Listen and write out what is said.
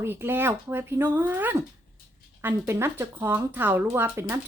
อีกแล้วพ่อแม่พี่น้อง อันเป็นนำเจ้าของเฒ่าหรือว่าเป็นนำ